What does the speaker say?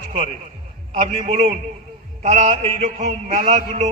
করে। আপনি বলুন, তারা এইরকম মেলাগুলো।